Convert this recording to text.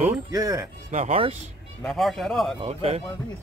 Yeah. It's not harsh? Not harsh at all. Okay.